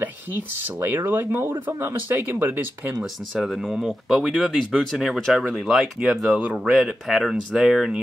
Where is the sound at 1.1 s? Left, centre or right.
Right.